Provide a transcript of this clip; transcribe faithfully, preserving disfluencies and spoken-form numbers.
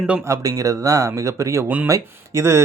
அப்படிங்கிறது தான் மிகப்பெரிய உண்மை. இது.